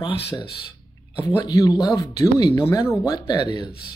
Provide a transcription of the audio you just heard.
Process of what you love doing, no matter what that is.